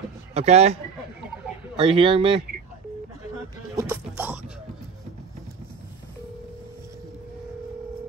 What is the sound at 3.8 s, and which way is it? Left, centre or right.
Music, centre.